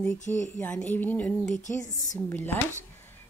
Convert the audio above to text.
Yani evinin önündeki sümbüller.